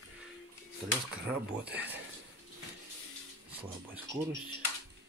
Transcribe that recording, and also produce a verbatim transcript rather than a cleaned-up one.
Коляска работает. Слабая скорость.